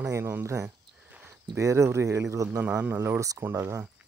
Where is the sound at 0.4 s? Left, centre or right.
Right.